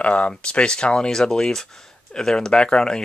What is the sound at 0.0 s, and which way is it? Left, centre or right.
Speech, left.